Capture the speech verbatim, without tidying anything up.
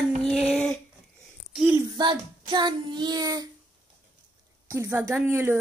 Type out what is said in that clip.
Gagner, qu'il va gagner, qu'il va gagner le.